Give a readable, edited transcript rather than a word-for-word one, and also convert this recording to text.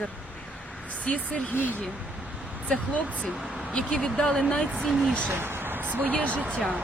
Всі Сергії – це хлопці, які віддали найцінніше – своє життя.